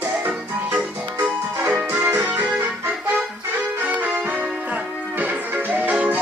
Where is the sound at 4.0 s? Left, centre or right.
Right.